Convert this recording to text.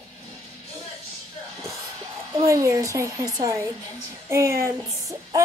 My mirror's right here, sorry. And.